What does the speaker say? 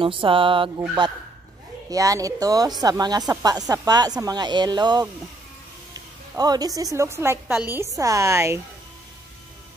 Sa gubat. Yan, ito sa mga sapa-sapa, sa mga elog. Oh, this is looks like talisay.